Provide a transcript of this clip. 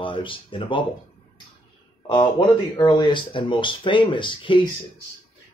Lives in a bubble. One of the earliest and most famous cases